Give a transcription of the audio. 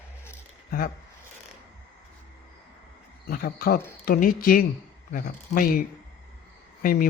นะครับ เข้าตัวนี้จริงนะครับ ไม่มี